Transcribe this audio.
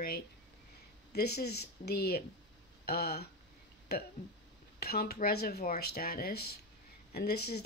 Rate. This is the pump reservoir status, and this is